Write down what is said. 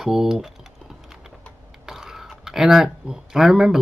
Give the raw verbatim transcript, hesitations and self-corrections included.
Cool. And I, I remember.